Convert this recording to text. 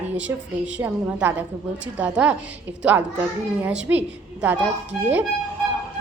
এসে ফ্রেশ হয়ে আমি আমার দাদাকে বলছি, দাদা একটু আলু কাবলি নিয়ে আসবি? দাদা গিয়ে।